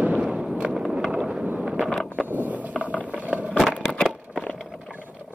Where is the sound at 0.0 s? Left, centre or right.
Right.